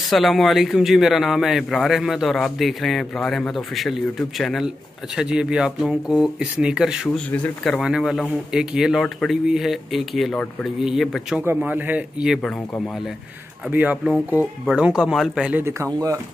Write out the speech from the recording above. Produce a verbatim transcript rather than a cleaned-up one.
अस्सलामुअलैकुम जी, मेरा नाम है इब्रार अहमद और आप देख रहे हैं Ibrar Ahmad official YouTube channel. अच्छा जी, अभी आप लोगों को sneaker shoes visit करवाने वाला हूँ। एक ये लॉट पड़ी हुई है, एक ये लॉट पड़ी हुई है। ये बच्चों का माल है, ये बड़ों का माल है। अभी आप लोगों को बड़ों का माल पहले दिखाऊंगा।